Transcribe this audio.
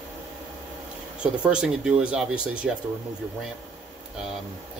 So the first thing you do is obviously is you have to remove your ramp. And